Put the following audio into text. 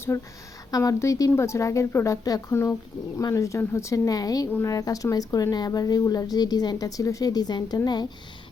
আমার 2-3 বছর আগের প্রোডাক্ট এখনও মানুষজন হচ্ছে নেয়, ওনারা কাস্টমাইজ করে নেয়, আবার রেগুলার যে ডিজাইনটা ছিল সেই ডিজাইনটা নেয়।